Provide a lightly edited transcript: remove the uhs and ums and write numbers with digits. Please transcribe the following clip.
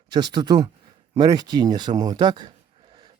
Частоту мерехтіння самого, так?